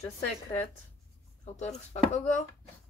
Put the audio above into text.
Sekret. Autorstwa kogo?